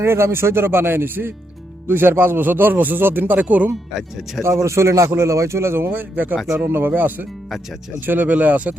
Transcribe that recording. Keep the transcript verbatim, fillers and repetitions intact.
আমি সৌদি আরব বানায় নিছি, দুই চার পাঁচ বছর দশ বছর যতদিন পারে করুম। আচ্ছা আচ্ছা। তারপরে চলে না করলে ভাই চলে যাবো ভাই, ব্যাকআপ প্ল্যান অন্যভাবে আছে। আচ্ছা আচ্ছা। ছেলে পেলে আছে।